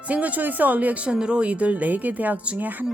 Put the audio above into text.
Single choice early action으로 이들 4개 대학 중에 한